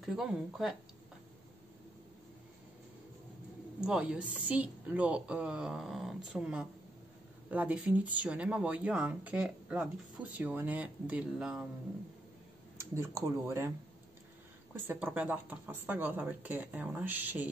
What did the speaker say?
Che comunque voglio sì insomma, la definizione, ma voglio anche la diffusione del colore. Questa è proprio adatta a fare sta cosa perché è una shade.